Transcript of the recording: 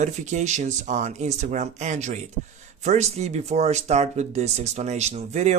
Notifications on Instagram Android. Firstly, before I start with this explanational video,